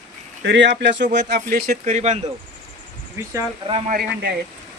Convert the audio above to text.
तरी आपल्यासोबत आपले शेतकरी बांधव विशाल रामहरी हांडे आहेत.